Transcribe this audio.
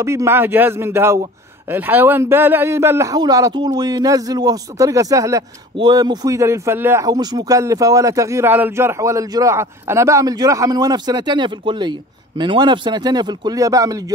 طبيب معاه جهاز من ده، هو الحيوان بالع يبلحه له على طول وينزل، وطريقه سهلة ومفيدة للفلاح ومش مكلفة ولا تغيير على الجرح ولا الجراحة. أنا بعمل جراحه من وأنا في سنة تانية في الكلية، من وأنا في سنة تانية في الكلية بعمل.